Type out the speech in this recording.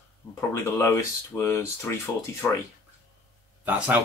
And probably the lowest was 343. That's how